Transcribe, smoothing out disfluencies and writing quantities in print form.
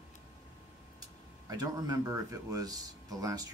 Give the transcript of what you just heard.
I don't remember if it was the last